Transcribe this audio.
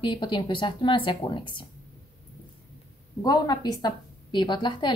Piipotin pysähtymään sekunniksi. Go-napista piipot lähtee.